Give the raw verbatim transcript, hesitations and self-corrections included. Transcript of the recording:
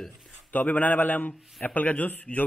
तो अभी बनाने वाले हम एप्पल का जूस जो।